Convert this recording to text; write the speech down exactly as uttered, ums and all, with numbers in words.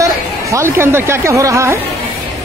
Hall के अंदर क्या क्या हो रहा है?